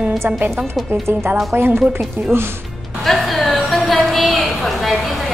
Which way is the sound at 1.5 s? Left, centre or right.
Right.